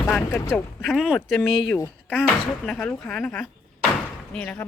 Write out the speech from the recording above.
บานกระจกทั้งหมดจะมีอยู่ 9 ชุดนะคะ ลูกค้านะคะ นี่นะคะ